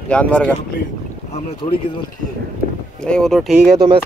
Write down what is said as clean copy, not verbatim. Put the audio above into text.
जानवर का। हमने थोड़ी खिदमत की है। नहीं वो तो ठीक है। तो मैं।